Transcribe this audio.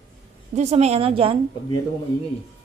Doon sa may ano dyan? Pag binato mo maingay eh.